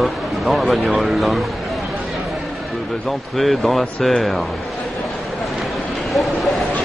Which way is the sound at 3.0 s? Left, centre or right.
Centre.